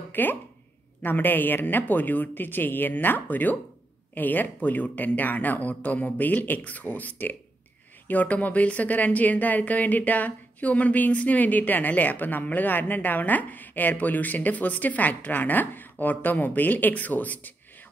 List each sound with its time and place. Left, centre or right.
0.1 s speech: left